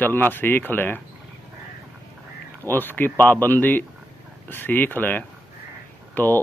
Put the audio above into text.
चलना सीख लें, उसकी पाबंदी सीख लें, तो।